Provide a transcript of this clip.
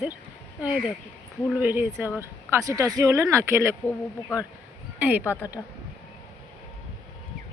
এই দেখো ফুল বেরিয়েছে আবার, কাশি টাশি হলে না খেলে খুব উপকার এই পাতাটা।